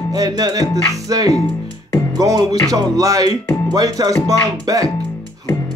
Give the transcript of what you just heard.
And nothing to say. Going with your life. Why you try to spawn back?